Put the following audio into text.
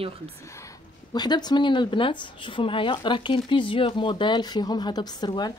150. وحده ب 80 البنات. شوفوا معايا راه كاين plusieurs modèles فيهم. هذا بالسروال.